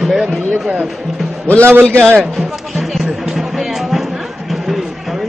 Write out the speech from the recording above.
बोलना बोल के है।